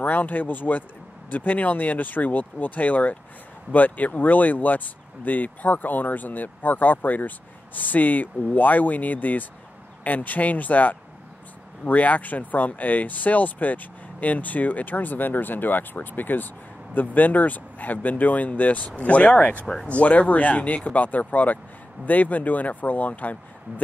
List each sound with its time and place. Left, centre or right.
0.0 s speech: left
19.6 s speech: centre
20.0 s speech: left